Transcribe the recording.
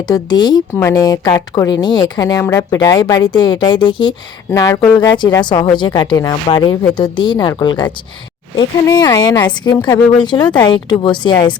ভেতর দিয়েই মানে কাট করিনি। এখানে আমরা প্রায় বাড়িতে এটাই দেখি, নারকোল গাছ এরা সহজে কাটে না, বাড়ির ভেতর দিয়েই নারকোল গাছ। এখানে আয়ান আইসক্রিম খাবে বলছিল, তাই একটু বসিয়ে।